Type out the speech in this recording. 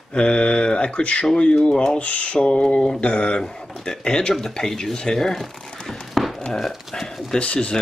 I could show you also the edge of the pages here. This is